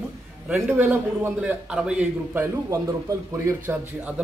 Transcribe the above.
2365 రూపాయలు, 100 రూపాయలు courier charge.